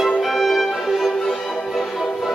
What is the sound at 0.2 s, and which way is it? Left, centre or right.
Music, centre.